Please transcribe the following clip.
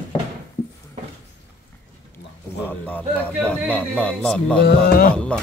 الله الله الله الله الله الله الله الله الله.